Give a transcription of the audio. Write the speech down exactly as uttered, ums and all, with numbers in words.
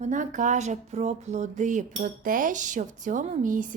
Вона каже про плоди, про те, що в цьому місяці.